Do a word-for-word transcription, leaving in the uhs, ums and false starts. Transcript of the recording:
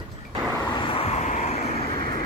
(no speech)